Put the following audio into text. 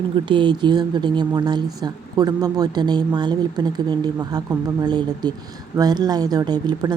പെൺകുട്ടിയായി ജീവിതം തുടങ്ങിയ മൊണാലിസ കുടുംബം പോറ്റാനായി മാല വിൽപ്പനയ്ക്ക് വേണ്ടി മഹാകുംഭമേളയിലെത്തി. വൈറലായതോടെ വിൽപ്പന.